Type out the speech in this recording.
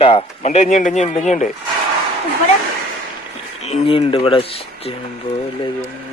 മണ്ട ഇനിയുണ്ട്, ഇനിയുണ്ട്, ഇനിയുണ്ട്, ഇനിയുണ്ട് ഇവിടെ ഇഷ്ടം പോലെ.